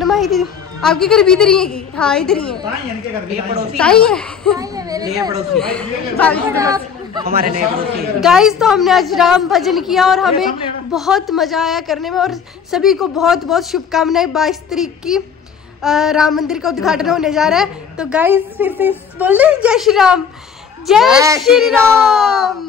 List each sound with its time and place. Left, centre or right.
0.0 s a woman's voice: centre
3.7 s a woman's voice: centre
4.6 s a sound: centre
5.5 s a woman's voice: centre
6.6 s speech: centre
7.2 s a man's voice: right
8.2 s a woman's voice: centre